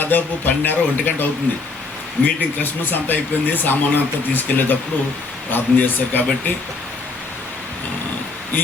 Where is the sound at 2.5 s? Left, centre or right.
Left.